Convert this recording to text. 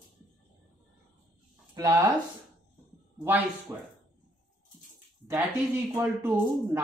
plus y square, that is equal to